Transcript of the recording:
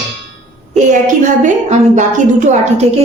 এই একইভাবে আমি বাকি দুটো আটি থেকে।